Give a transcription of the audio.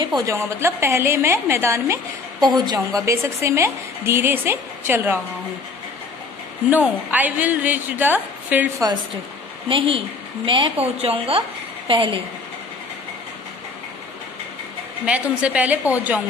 पहुंच जाऊंगा, मतलब पहले मैं मैदान में पहुंच जाऊंगा, बेशक से मैं धीरे से चल रहा हूँ। No, I will reach the field first. नहीं, मैं पहुंच जाऊंगा पहले, मैं तुमसे पहले पहुंच जाऊंगा।